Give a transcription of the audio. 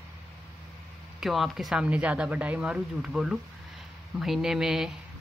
क्यों आपके सामने ज़्यादा बड़ाई मारूँ, झूठ बोलूँ। महीने में।